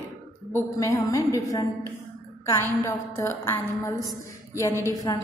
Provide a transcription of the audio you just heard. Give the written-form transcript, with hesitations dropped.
Book में हमें different kind of the animals यानी डिफरेंट।